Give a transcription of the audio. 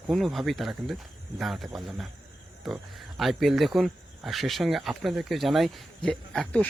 কোনোভাবেই তারা কিন্তু দাঁড়াতে পারলো না। তো আইপিএল দেখুন, আর সে সঙ্গে আপনাদেরকে জানাই যে এত।